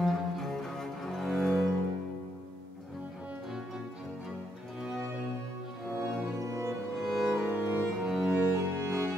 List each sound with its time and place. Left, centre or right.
0.0 s cello: centre
5.9 s music: centre
6.4 s music: right
7.0 s music: centre
7.3 s music: centre
8.1 s music: centre
8.4 s music: right